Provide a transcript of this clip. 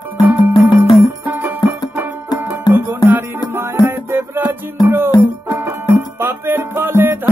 ওগো নারীর মায়ায় দেবরাজ ইন্দ্র পাপের ফলে।